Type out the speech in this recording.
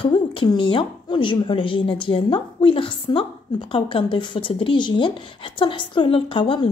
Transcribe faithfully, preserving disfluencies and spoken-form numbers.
نقويو كمية ونجمعوا العجينة ديالنا، وإلا خصنا نبقاو كنضيفوا تدريجيا حتى نحصلوا على القوام.